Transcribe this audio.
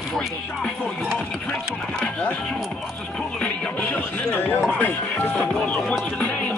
Free shot for you, homie. Drinks on the house. Two horses pulling me. I'm chilling in the garage. It's a bullet with your name.